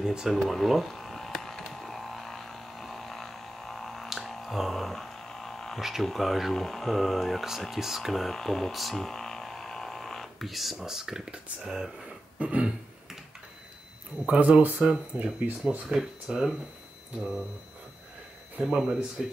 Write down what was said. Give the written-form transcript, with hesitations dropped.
00. A ještě ukážu, jak se tiskne pomocí písma Script C. Ukázalo se, že písmo Script C nemám na disketě.